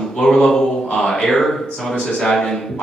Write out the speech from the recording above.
Lower level error, some other sysadmin.